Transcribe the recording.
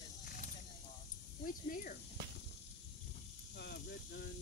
Which mare? Red Dun.